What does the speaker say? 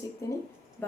ಸಿಗ್ತೀನಿ.